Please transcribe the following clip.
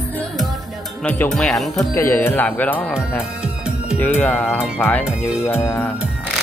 Nói chung mấy ảnh thích cái gì ảnh làm cái đó thôi nè, chứ không phải là như.